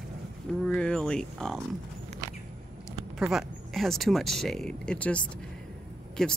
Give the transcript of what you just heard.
Really has too much shade. It just gives